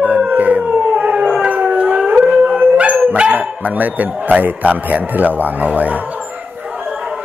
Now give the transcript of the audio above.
เดินเกม มันไม่เป็นไปตามแผนที่เราวางเอาไว้